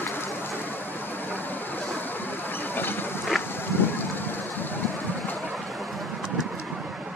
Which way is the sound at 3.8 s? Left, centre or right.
Left.